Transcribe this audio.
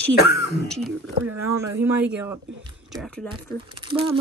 Cheater. I don't know. He might have got drafted after. But I'm